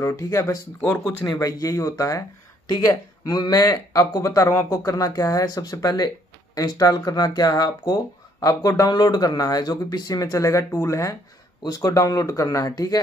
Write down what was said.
ठीक है, बस और कुछ नहीं भाई, यही होता है, ठीक है। मैं आपको बता रहा हूँ आपको करना क्या है। सबसे पहले इंस्टॉल करना क्या है, आपको डाउनलोड करना है, जो कि पीसी में चलेगा टूल है, उसको डाउनलोड करना है, ठीक है।